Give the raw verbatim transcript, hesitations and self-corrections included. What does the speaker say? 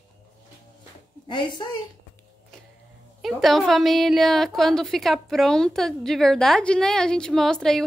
É isso aí. Então, família, quando ficar pronta de verdade, né? A gente mostra aí o